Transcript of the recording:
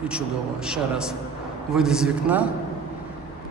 І чудово. Ще раз. Вид з вікна.